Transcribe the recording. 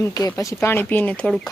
કે પછી પાણી પીને થોડુંક.